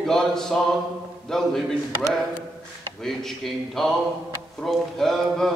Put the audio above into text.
Begotten Son, the living bread, which came down from heaven.